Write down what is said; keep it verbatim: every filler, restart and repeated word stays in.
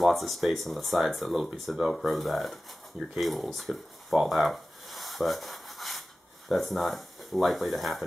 Lots of space on the sides, that little piece of Velcro that your cables could fall out, but that's not likely to happen.